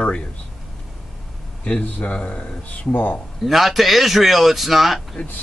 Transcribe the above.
Areas is small. Not to Israel, it's not. It's